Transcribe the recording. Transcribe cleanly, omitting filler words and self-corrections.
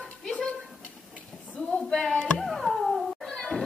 Misiuk. Super.